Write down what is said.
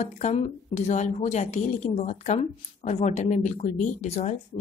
कम dissolve हो जाती है, लेकिन बहुत कम, और वाटर में बिल्कुल भी डिज़ोल्व।